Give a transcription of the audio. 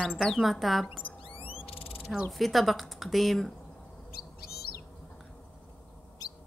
بعد ما طاب هاو في طبق تقديم.